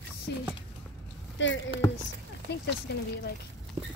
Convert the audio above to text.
See, there is, I think this is gonna be like